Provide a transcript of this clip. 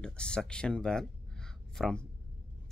Suction valve from.